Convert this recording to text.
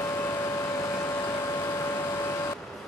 (no speech)